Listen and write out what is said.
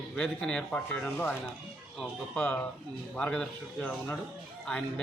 వేదికను ఏర్పాటు చేయడంలో ఆయన గొప్ప మార్గదర్శకుడిగా ఉన్నాడు. ఆయన.